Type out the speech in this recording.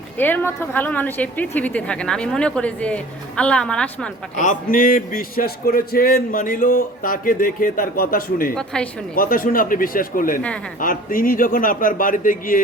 এর মতো ভালো মানুষ এই পৃথিবীতে থাকে না। আমি মনে করি যে আল্লাহ আমার আসমান পাঠাইছে। আপনি বিশ্বাস করেছেন মানিল তাকে দেখে, তার কথা শুনে, কথাই শুনে। কথা শুনে আপনি বিশ্বাস করলেন। হ্যাঁ। আর তিনি যখন আপনার বাড়িতে গিয়ে